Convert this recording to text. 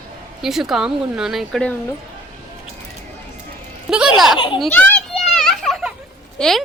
నిషు కామ్గా ఉన్నానా? ఇక్కడే ఉండు. ఉండు కదా నీకు. ఏంటి?